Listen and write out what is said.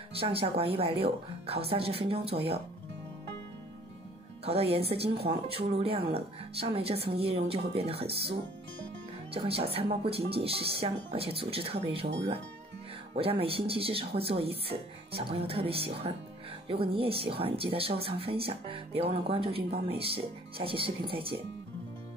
上下管160，烤30分钟左右。烤到颜色金黄，出炉亮冷，上面这层椰蓉就会变得很酥。这款小餐包不仅仅是香，而且组织特别柔软。我家每星期至少会做一次，小朋友特别喜欢。如果你也喜欢，记得收藏分享，别忘了关注菌包美食。下期视频再见。